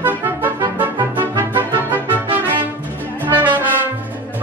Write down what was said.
(no speech)